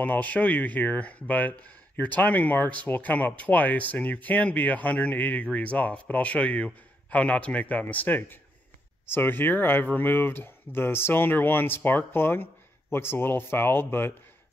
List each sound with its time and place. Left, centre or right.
0.0 s speech: left